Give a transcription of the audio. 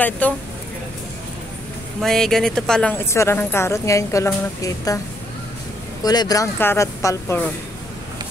Ito. May ganito palang itsura ng carrot. Ngayon ko lang nakita. Kulay brown carrot pulper.